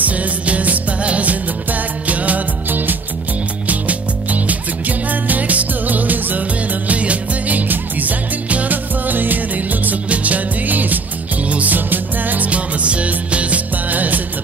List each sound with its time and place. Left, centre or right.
0.0 s music: right
12.4 s music: right